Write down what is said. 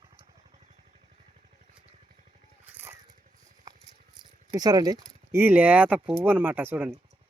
చూసారండి, ఇది లేత పువ్వు అనమాట. చూడండి.